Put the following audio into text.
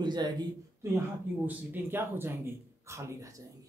मिल जाएगी, तो यहाँ की वो सीटें क्या हो जाएंगी, खाली रह जाएंगी।